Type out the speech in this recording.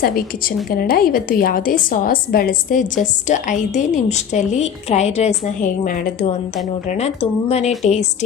Savi kitchen Kannada. ಇವತ್ತು ಯಾವುದೇ sauce ಬಳಸದೆ ಜಸ್ಟ್ 5 ನಿಮಿಷದಲ್ಲಿ ಫ್ರೈಡ್ ರೈಸ್ನ ಹೇಗೆ ಮಾಡೋದು ಅಂತ ನೋಡೋಣ. ತುಂಬಾ ಟೇಸ್ಟಿ.